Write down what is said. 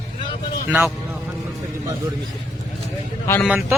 नाव? Hanumant.